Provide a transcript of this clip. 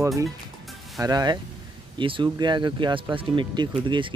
अभी हरा है, ये सूख गया क्योंकि आसपास की मिट्टी खुद गई इसकी।